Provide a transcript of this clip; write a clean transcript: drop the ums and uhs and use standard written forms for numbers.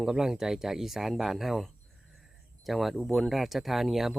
กำลังใจจากอีสานบ้านเฮา จังหวัดอุบลราชธานีอำเภ